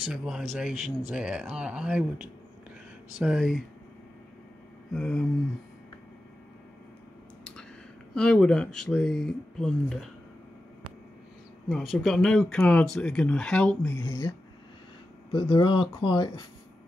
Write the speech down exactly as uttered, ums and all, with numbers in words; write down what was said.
Civilizations here. I, I would say um, I would actually plunder. Right, so I've got no cards that are gonna help me here, but there are quite a